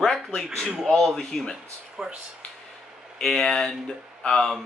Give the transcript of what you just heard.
Directly to all of the humans. Of course. And